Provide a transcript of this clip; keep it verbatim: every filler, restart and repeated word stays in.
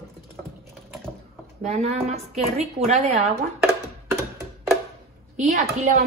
Vean nada más qué ricura de agua. Y aquí le vamos.